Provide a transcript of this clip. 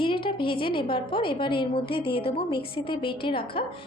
জিরেটা ভেজে নেবার পর এবার এর মধ্যে দিয়ে দেবো মিক্সিতে বেটে রাখা